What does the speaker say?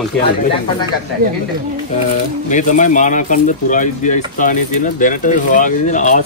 කියන්නේ. මේ තමයි මානාකන්ද පුරාවිද්‍යා ස්ථානයේ තියෙන දැනට හොයාගෙන තියෙන.